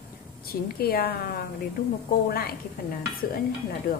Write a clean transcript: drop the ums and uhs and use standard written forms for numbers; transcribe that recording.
Chín kia đến lúc nó cô lại cái phần sữa là được.